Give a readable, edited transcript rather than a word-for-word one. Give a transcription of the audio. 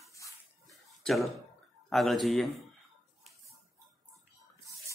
ચલો આગળ જઈએ.